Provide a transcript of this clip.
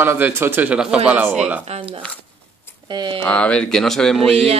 Manos de chocho y se le escapa la bola. Anda. A ver, que no se ve muy bien.